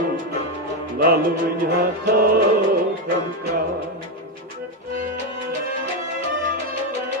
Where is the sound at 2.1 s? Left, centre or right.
Right.